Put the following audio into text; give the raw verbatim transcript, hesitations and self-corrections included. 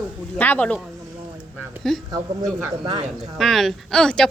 มาบ่ลูก เขาก็เมื่ออยู่แต่บ้านเขา มาเออเจ้า